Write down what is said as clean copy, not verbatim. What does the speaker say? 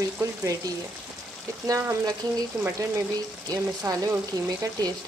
बिल्कुल रेडी है। इतना हम रखेंगे कि मटर में भी मसाले और कीमे का टेस्ट।